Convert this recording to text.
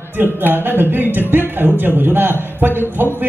Đang được ghi trực tiếp tại hội trường của chúng ta qua những phóng viên.